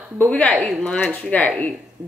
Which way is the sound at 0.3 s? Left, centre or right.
Left.